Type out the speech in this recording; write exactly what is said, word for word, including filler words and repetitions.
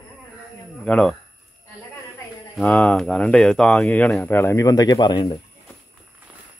കണ്ടോ? ആ കനണ്ടേ, അത് താങ്ങിയാണ്. അപ്പോൾ ഇളയമി ഇപ്പം എന്തൊക്കെയാ പറയുന്നുണ്ട്.